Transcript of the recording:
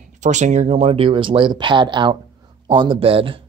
First thing you're going to want to do is lay the pad out on the bed.